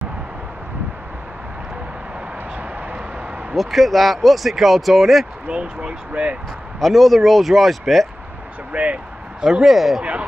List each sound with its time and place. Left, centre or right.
3.5 s speech: centre
5.5 s speech: right
6.8 s speech: centre
8.7 s speech: right
9.4 s speech: centre